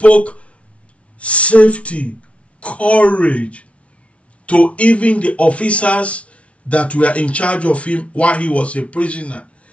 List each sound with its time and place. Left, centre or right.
0.0 s speech: left